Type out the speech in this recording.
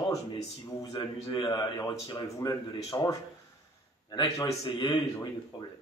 Mais si vous vous amusez à les retirer vous-même de l'échange, il y en a qui ont essayé, ils ont eu des problèmes.